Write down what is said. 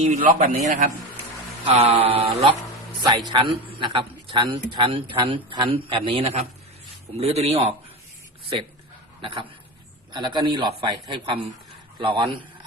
มีล็อกแบบนี้นะครับ ล็อกใส่ชั้นนะครับ ชั้นชั้นชั้นชั้นแบบนี้นะครับ ผมรื้อตัวนี้ออก เสร็จนะครับ แล้วก็นี่หลอดไฟให้ความร้อน